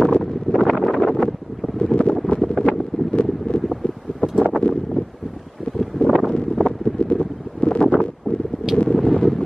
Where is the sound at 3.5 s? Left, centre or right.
Left.